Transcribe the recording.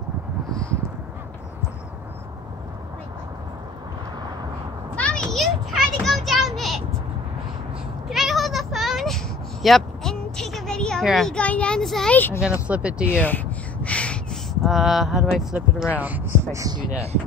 Mommy, you try to go down it. Can I hold the phone? Yep. And take a video of me going down the side? I'm going to flip it to you. How do I flip it around? If I can do that.